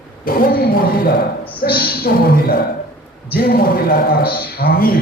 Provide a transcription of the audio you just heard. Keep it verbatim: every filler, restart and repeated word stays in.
ওই মহিলা শ্রেষ্ঠ মহিলা, যে মহিলা তার স্বামী।